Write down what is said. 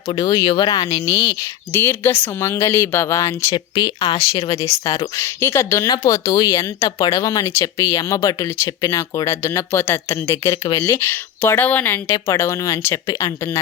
అప్పుడు యువరాణిని దీర్ఘ సుమంగళి భవ అని చెప్పి ఆశీర్వదిస్తారు. ఇక దున్నపోతు ఎంత పొడవమని చెప్పి యమ్మభటులు చెప్పినా కూడా దున్నపోతు అతని దగ్గరికి వెళ్ళి పొడవనంటే పొడవను అని చెప్పి అంటుంది.